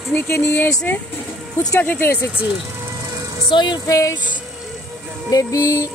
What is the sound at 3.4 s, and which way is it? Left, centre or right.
Music, left.